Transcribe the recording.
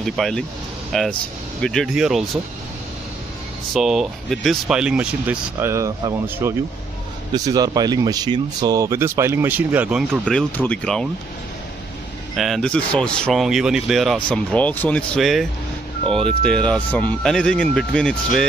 The piling as we did here also. So with this piling machine, this I want to show you, this is our piling machine. So with this piling machine we are going to drill through the ground, and this is so strong, even if there are some rocks on its way or if there are some anything in between its way.